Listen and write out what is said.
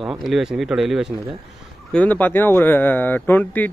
Elevation, வீட்டோட elevation இது. இது வந்து பார்த்தீங்கன்னா ஒரு 20.